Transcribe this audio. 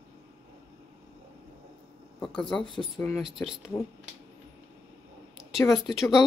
Показал все свое мастерство. Чивас, ты что, голодный?